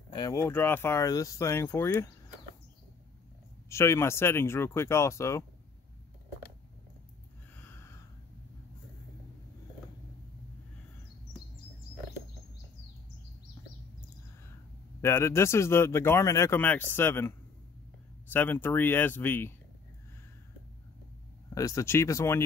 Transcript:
And we'll dry fire this thing for you. Show you my settings real quick also. Yeah, this is the Garmin Echomax 7 73 SV. It's the cheapest one you